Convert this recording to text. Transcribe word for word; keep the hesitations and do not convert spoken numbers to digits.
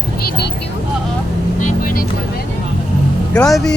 A B Q? Oo. nine four nine seven. Grabe.